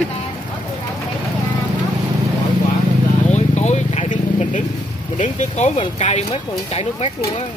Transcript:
Ôi cối chạy mình đứng trước cối mình cay mắt mình chảy nước mắt luôn á.